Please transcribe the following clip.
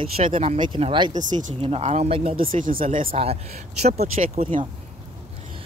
Make sure that I'm making the right decision. You know, I don't make no decisions unless I triple check with him.